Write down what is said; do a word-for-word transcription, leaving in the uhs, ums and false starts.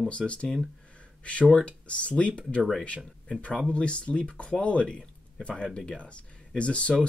Homocysteine, short sleep duration, and probably sleep quality, if I had to guess, is associated.